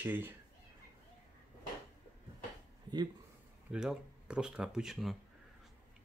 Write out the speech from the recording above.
И взял просто обычную.